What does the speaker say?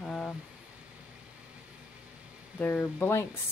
They're blanks.